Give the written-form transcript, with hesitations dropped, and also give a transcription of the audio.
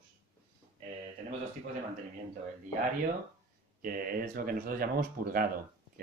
Tenemos dos tipos de mantenimiento. El diario, que es lo que nosotros llamamos purgado, que